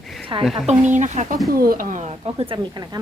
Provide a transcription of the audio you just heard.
ใช่ค่ะตรงนี้นะคะก็คือจะมีพนักงาน